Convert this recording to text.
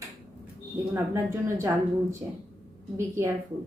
দেখুন, আপনার জন্য জাল বুনছে, বি কেয়ারফুল।